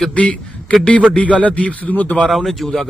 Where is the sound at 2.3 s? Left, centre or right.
Centre.